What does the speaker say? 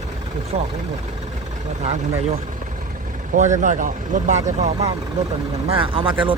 ทุกซอกทุกหมด มาถามคนใดอยู่ เพราะว่าจักหน่อยก็รถบัสจะเข้ามา รถตัวนี้มา เอามาแต่รถ